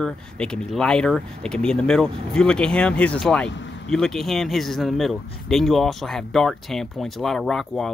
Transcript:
They can be lighter. They can be in the middle. If you look at him, his is light. You look at him, his is in the middle. Then you also have dark tan points. A lot of Rottweiler.